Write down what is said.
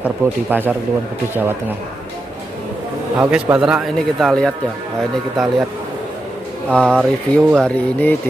Kerbau di Pasar Kliwon Kudus, Jawa Tengah. Nah, oke sobat ternak, ini kita lihat ya. Nah, ini kita lihat review hari ini di